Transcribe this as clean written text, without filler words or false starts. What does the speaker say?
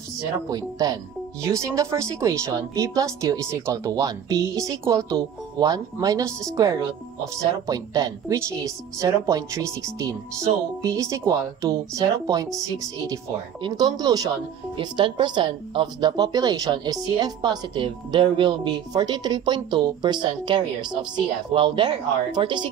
0.10. Using the first equation, P plus Q is equal to 1. P is equal to 1 minus square root of 0.10, which is 0.316. So, P is equal to 0.684. In conclusion, if 10% of the population is CF positive, there will be 43.2% carriers of CF, while there are 46.